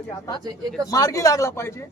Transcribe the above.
आता मार्गी लागला पाहिजे.